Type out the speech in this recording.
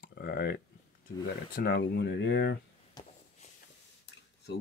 Alright, so we got a $10 winner there. So